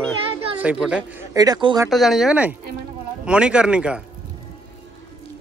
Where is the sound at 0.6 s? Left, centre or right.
Centre.